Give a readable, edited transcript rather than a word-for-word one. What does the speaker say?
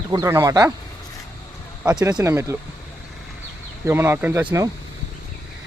పెట్టుకుంటారు అన్నమాట. ఆ చిన్న చిన్న మెట్లు. ఇక మనం అక్కడి నుంచి వచ్చినాం.